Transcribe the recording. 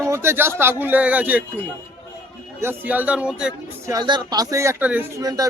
মধ্যে জাস্ট আগুন লেগে গেছে একটু। জাস্ট শিয়ালদার মধ্যে, শিয়ালদার পাশেই একটা রেস্টুরেন্ট।